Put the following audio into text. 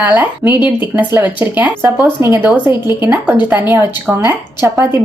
Medium திக்னஸ்ல வச்சிருக்கேன். Suppose நீங்க தோசை இட்லிக்குன்னா கொஞ்சம் தனியா வச்சுக்கோங்க. சப்பாத்தி.